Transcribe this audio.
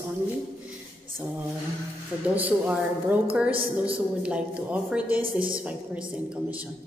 Only. So for those who are brokers, those who would like to offer this, this is 5% commission.